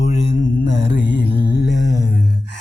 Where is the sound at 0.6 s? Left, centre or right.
Left.